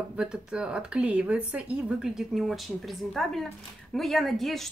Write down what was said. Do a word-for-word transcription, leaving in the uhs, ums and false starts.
Этот отклеивается и выглядит не очень презентабельно. Но я надеюсь,